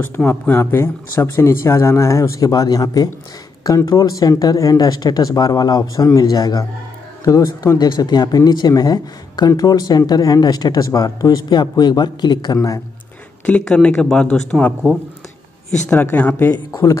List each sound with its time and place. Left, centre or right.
0.0 s speech: left
6.0 s speech: left
8.0 s a man's voice: left
10.8 s a man's voice: left
13.5 s speech: centre
15.9 s speech: left